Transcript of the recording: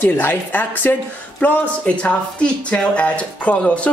The live action, plus it have detail at Chronosuchus.